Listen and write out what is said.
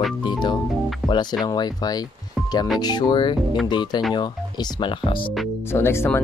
Dito. Wala silang wifi. Kaya make sure yung data nyo is malakas. So next naman.